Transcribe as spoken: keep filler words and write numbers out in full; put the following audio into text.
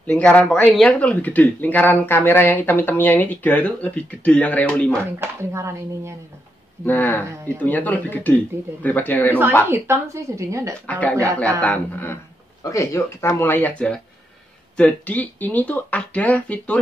Lingkaran pokoknya ini itu lebih gede. Lingkaran kamera yang hitam-hitamnya ini tiga itu lebih gede yang Reno lima. Lingkaran ininya nih. Nah, nah itunya tuh lebih gede, gede daripada yang Reno empat. Soalnya hitam sih jadinya enggak terlalu agak nggak kelihatan. Nah. Oke, yuk kita mulai aja. Jadi ini tuh ada fitur.